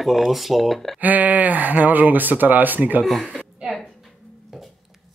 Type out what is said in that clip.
Ovo slovo. E, ne možemo ga se otarasiti nikako. Evo ti.